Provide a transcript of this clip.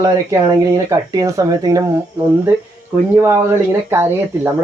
ഉള്ളവരൊക്കെ ആണെങ്കിൽ ഇങ്ങനെ കട്ട് ചെയ്യുന്ന സമയത്ത് ഇങ്ങനെ നൊന്ത് കുഞ്ഞുവാവകൾ ഇങ്ങനെ കരയത്തില്ല. നമ്മുടെ.